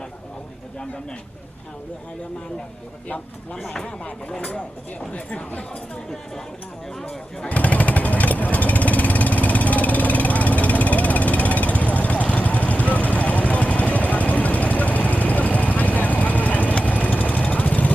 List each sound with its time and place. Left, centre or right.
4.4 s speech: left
7.0 s vehicle: left